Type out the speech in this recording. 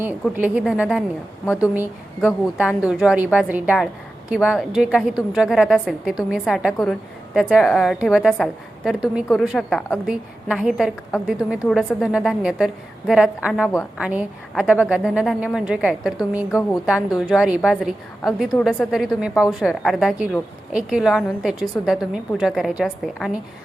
कुठलेही धनधान्य, मग तुम्ही गहू, तांदूळ, ज्वारी, बाजरी, डाळ किंवा जे काही तुमच्या घरात असेल ते तुम्ही साठा करून त्याचा ठेवत असाल तर तुम्ही करू शकता. अगदी नाही तर अगदी तुम्ही थोडंसं धनधान्य तर घरात आणावं. आणि आता बघा, धनधान्य म्हणजे काय, तर तुम्ही गहू, तांदूळ, ज्वारी, बाजरी अगदी थोडंसं तरी तुम्ही पावशेर, अर्धा किलो, 1 किलो आणून त्याचीसुद्धा तुम्ही पूजा करायची असते. आणि